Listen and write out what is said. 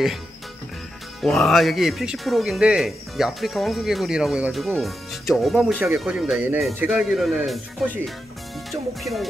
와, 여기 픽시프록인데 이게 아프리카 황소개구리라고 해가지고 진짜 어마무시하게 커집니다. 얘네 제가 알기로는 수컷이 2.5kg.